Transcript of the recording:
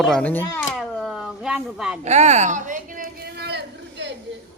போடுறானுங்க. Grand பாட்டு. ஆ.